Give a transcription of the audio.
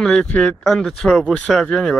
Normally if you're under 12 we'll serve you anyway.